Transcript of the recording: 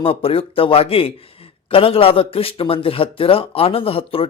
ಪ್ರಯುಕ್ತವಾಗಿ ಕನಗಲಾದ ಕೃಷ್ಣ ಮಂದಿರ ಹತ್ತಿರ ಆನಂದ ಹತ್ತುರ.